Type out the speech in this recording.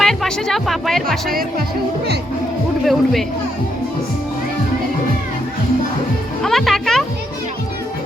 পাপায়ের পাশে যাও, পাপায়ের পাশে। পাশে উঠবে। উঠবে উঠবে। আমার টাকা।